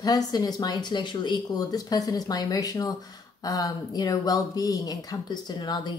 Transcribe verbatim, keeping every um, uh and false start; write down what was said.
Person is my intellectual equal. This person is my emotional, um, you know, well-being encompassed in another.